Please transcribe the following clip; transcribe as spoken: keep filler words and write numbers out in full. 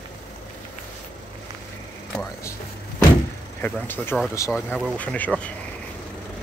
Right, head round to the driver's side now where we'll finish off.